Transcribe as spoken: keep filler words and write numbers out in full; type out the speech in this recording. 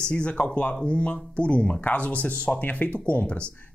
Precisa calcular uma por uma, caso você só tenha feito compras.